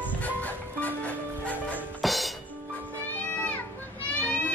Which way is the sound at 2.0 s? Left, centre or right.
Centre.